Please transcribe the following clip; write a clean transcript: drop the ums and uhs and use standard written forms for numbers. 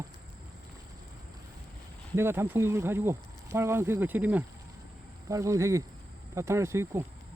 내가 단풍잎을 가지고 빨간색을 칠하면 빨간색이 나타날 수 있고.